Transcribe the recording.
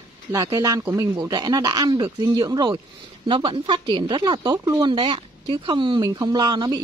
Là cây lan của mình bộ rễ nó đã ăn được dinh dưỡng rồi, nó vẫn phát triển rất là tốt luôn đấy ạ, chứ không mình không lo nó bị.